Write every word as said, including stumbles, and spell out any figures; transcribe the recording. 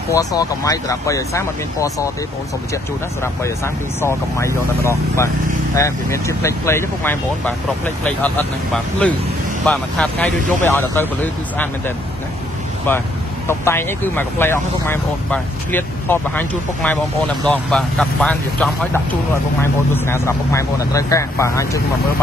ពណ៌សកម្ៃសម្រាប់បីរយសាមសិបអត់មានពណ៌សទេបងប្អូនសូមបញ្ជាក់ជូនណាសម្រាប់បីរយសាមសិបគឺសកម្ៃយកតែម្ដងបាទតែវាមានជាតិផ្លេកផ្លេកទេពុកម៉ែបងប្អូនបាទប្រុសផ្លេកផ្លេកអត់អត់ហ្នឹងបាទភ្លឺបាទមិនថាថ្ងៃឬយប់ទេឲ្យតែត្រូវពលឺគឺស្អាតមែនទែនណាបាទតុបតែងអីគឺមកកាផ្លេអស់ហើយពុកម៉ែបងប្អូនបាទឆ្លៀតថតបង្ហាញជូនពុកម៉ែបងប្អូនតែម្ដងបាទកាត់បានរៀបចំឲ្យដាក់ជូនឲ្យពុកម៉ែបងប្អូនទស្សនាសម្រាប់ពុកម៉ែបងប្អូនដែលត្រូវការបាទអាចជិះមកមើល។